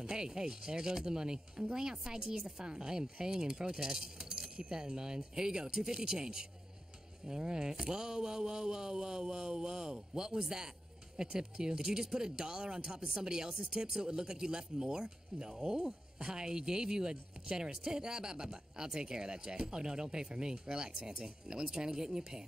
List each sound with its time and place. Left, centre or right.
0.0 s speech: right